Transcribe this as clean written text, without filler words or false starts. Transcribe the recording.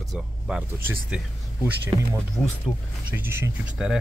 Bardzo, bardzo czysty. Spójrzcie, mimo 264